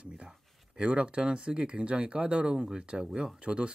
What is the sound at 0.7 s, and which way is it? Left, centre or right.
Speech, right.